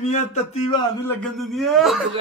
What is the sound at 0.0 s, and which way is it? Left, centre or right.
Speech, centre.